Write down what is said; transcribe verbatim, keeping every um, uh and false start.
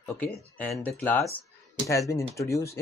Okay, and the class, it has been introduced.